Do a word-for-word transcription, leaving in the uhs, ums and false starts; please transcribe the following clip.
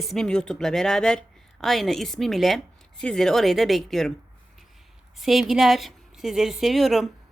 İsmim YouTube'la beraber aynı ismim ile sizleri oraya da bekliyorum. Sevgiler, sizleri seviyorum.